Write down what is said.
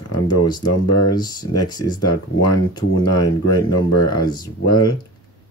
On those numbers. Next is that 129, great number as well.